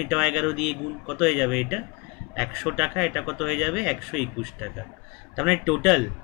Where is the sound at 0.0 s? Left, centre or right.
Centre.